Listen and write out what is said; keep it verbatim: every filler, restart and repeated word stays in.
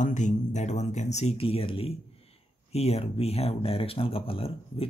One thing that one can see clearly, here we have directional coupler with